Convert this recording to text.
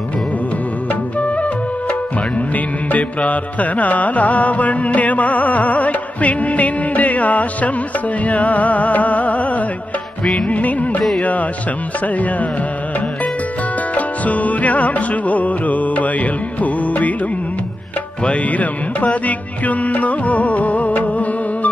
മണ്ണിന്റെ പ്രാർത്ഥനാലാവണ്യമായി വിണ്ണിന്റെ ആശംസയായി, വിണ്ണിന്റെ ആശംസയായി. സൂര്യാംശു ഓരോ വയൽ പൂവിലും വൈരം പതിക്കുന്നുവോ?